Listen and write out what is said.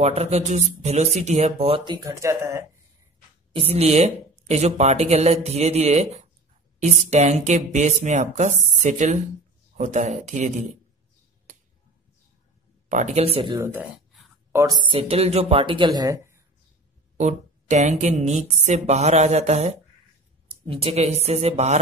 Water का जो velocity है बहुत ही घट जाता है, इसलिए ये जो पार्टिकल है धीरे धीरे इस टैंक के बेस में आपका सेटल होता है, धीरे धीरे पार्टिकल सेटल होता है। और सेटल जो पार्टिकल है वो टैंक के नीचे से बाहर आ जाता है, नीचे के हिस्से से बाहर।